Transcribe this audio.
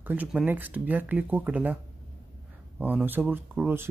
کله چې په نیکسټ بیا کلیک وکړله، نو صبر کړو.